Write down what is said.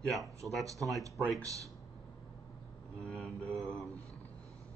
Yeah, so that's tonight's breaks. And.